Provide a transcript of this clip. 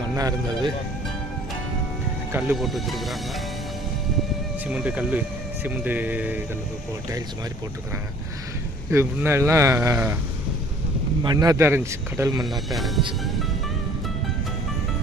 மண்ணாக இருந்தது, கல் போட்டு வச்சுருக்குறாங்க. சிமெண்ட்டு கல் டைல்ஸ் மாதிரி போட்டிருக்குறாங்க. இது முன்னாடிலாம் மண்ணாக தான் இருந்துச்சு, கடல் மண்ணாக தான் இருந்துச்சு.